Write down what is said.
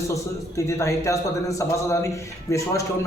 स्थितीत आहे. त्याच पद्धतीने सभासदांनी विश्वास ठेवून.